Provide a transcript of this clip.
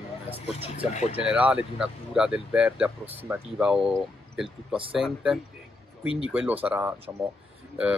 Sporcizia un po' generale, di una cura del verde approssimativa o del tutto assente. Quindi quello sarà, diciamo,